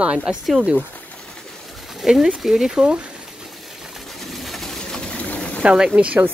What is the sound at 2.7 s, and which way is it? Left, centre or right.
Speech, centre.